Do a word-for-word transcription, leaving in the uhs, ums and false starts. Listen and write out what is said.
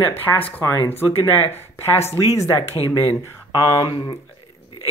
At past clients, looking at past leads that came in, um,